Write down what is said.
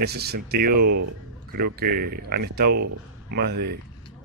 En ese sentido, creo que han estado más de